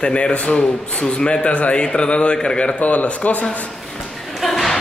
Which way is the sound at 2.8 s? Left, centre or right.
Left.